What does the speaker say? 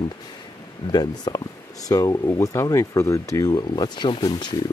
then some. So without any further ado, let's jump into